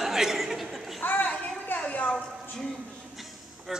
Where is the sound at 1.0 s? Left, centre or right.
Left.